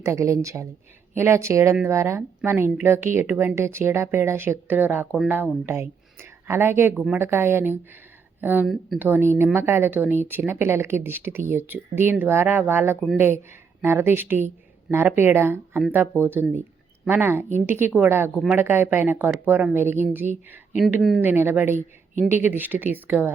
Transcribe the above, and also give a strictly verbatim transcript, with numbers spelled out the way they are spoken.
తగిలించాలి. ఇలా చేయడం ద్వారా మన ఇంట్లోకి ఎటువంటి చీడపీడ శక్తులు రాకుండా ఉంటాయి. అలాగే గుమ్మడికాయను తోని నిమ్మకాయలతోని చిన్నపిల్లలకి దిష్టి తీయొచ్చు. దీని ద్వారా వాళ్ళకుండే నరదిష్టి, నరపీడ అంతా పోతుంది. మన ఇంటికి కూడా గుమ్మడికాయ పైన కర్పూరం వెలిగించి ఇంటి ముందు నిలబడి ఇంటికి దిష్టి తీసుకోవాలి.